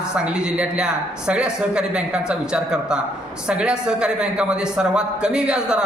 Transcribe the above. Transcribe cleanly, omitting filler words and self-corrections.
सांगली जिल्ह्यातल्या सगळ्या सहकारी बँकांचा विचार करता सगळ्या सहकारी बँकामध्ये सर्वात कमी व्याजदरात.